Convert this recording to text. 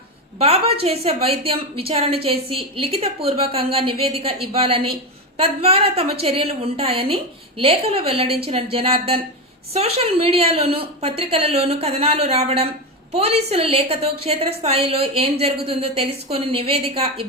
బాబా చేసే వైద్యం విచారణ చేసి లిఖితపూర్వకంగా నివేదిక ఇవ్వాలని, తద్వారా తమ చర్యలు ఉంటాయని లేఖలో వెల్లడించిన జనార్దన్, సోషల్ మీడియాలోనూ పత్రికలలోనూ కథనాలు రావడం, పోలీసుల లేఖతో క్షేత్రస్థాయిలో ఏం జరుగుతుందో తెలుసుకొని నివేదిక.